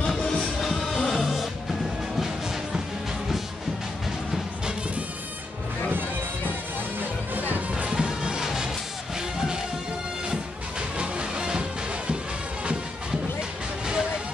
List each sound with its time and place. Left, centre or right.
0.4 s music: centre
5.9 s music: right
7.9 s music: right
11.0 s music: right
13.4 s a sound: centre